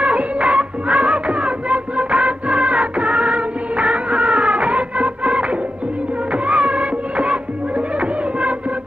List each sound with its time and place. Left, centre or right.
0.0 s music: right